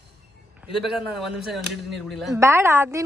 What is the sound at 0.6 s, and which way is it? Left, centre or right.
Speech, centre.